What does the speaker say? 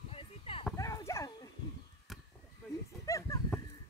Cabecita.